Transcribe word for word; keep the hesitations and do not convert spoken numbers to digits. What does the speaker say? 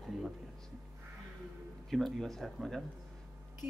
Tenía material, sí. ¿Qué me ibas a comentar? Que